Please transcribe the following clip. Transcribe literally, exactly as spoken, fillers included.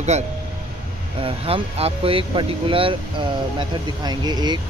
अगर हम आपको एक पर्टिकुलर मेथड दिखाएंगे, एक।